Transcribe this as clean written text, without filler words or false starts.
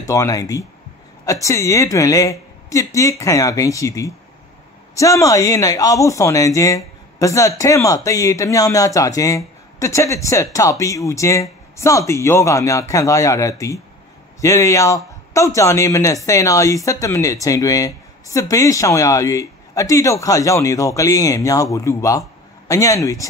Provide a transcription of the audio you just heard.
သွားနိုင်သည်။အချစ်ရေးတွင်လည်းပြစ်ပြေးခံရကိန်းရှိသည်။ကျမ်းမာရေး၌အာဘုဆောင်နိုင်ခြင်း၊ပါဇက်ထဲမှတရေတများများကြခြင်း၊တစ်ချက်တစ်ချက်ထပြီးဥခြင်းစသည့်ယောဂများခံစားရတတ်သည်။ရေရရာတောက်ကြနေမနက် 10:17 မိနစ်အချိန်တွင်စစ်ဘေးရှောင်ရ၍အတိဒုက္ခရောက်နေသောကလေးငယ်များကိုလှူပါ။အညံ့တွေ။